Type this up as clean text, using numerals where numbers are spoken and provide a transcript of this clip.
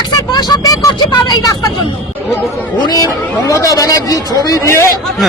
পয়সা পে করছি এই রাস্তার জন্য। উনি মমতা ব্যানার্জি ছবি দিয়ে।